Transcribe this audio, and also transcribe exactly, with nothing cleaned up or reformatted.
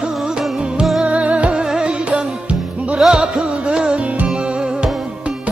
Bırakıldın mı? Ey can, bırakıldın mı?